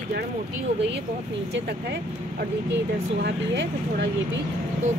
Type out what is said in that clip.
जड़ मोटी हो गई है, बहुत नीचे तक है। और देखिए इधर सोहा भी है, तो थोड़ा ये भी तो।